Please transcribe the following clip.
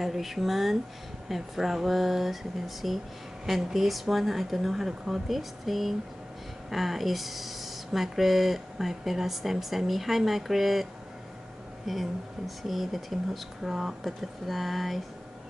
Embellishment and flowers, you can see. And this one, I don't know how to call this thing. Is Margaret, my Bella Stamp sent me. Hi Margaret. And you can see the Tim Holtz clock, butterflies.